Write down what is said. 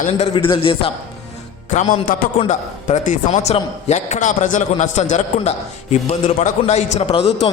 Calendar విడుదల చేశాం. క్రమం తప్పకుండా ప్రతి సంవత్సరం ఎక్కడా ప్రజలకు నష్టం జరగకుండా, ఇబ్బందులు పడకుండా ఇచ్చిన ప్రభుత్వం.